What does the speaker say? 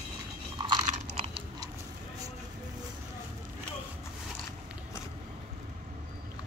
(no speech)